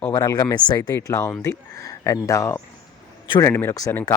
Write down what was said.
ఓవరాల్గా మెస్ అయితే ఇట్లా ఉంది. అండ్ చూడండి మీరు ఒకసారి. ఇంకా.